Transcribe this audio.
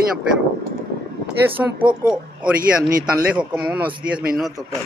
Pero es un poco orilla, ni tan lejos, como unos 10 minutos, pero.